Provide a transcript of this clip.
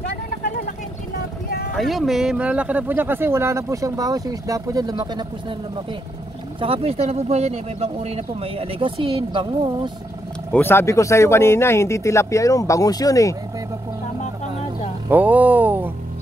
Gano'n nakalalaki ang tilapia? Ayun, may malalaki na po dyan kasi wala na po siyang bawas. Yung isda po dyan, lumaki na po siya ng lumaki. Saka po isda na po ba yan, iba-ibang uri na po. May aligasin, bangus. O sabi ko sa'yo kanina, hindi tilapia yun, bangus yun eh. May iba-iba pong Tama ka nga da. Oo.